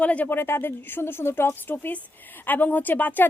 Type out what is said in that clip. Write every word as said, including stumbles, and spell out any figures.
কলেজে পড়ে তাদের সুন্দর সুন্দর tops, two piece এবং হচ্ছে বাচ্চা।